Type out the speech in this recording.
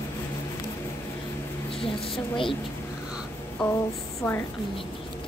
Just wait for a minute.